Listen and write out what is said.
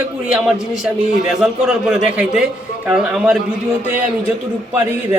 করি আমার জিনিস আমি রেজাল্ট করার পরে দেখাইতে, কারণ আমার ভিডিওতে আমি যতটুকু পারি।